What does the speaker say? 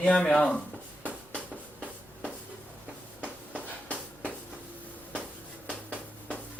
정리하면.